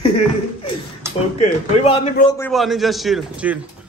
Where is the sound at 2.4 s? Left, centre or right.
Centre.